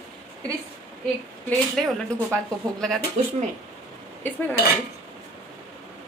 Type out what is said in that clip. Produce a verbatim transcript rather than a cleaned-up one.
Chris एक plate ले और लड्डू गोपाल को भोग लगा दे। उसमें इसमें लगा दे।